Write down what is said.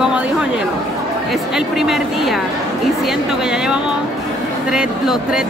Como dijo Yelo, es el primer día y siento que ya llevamos los 3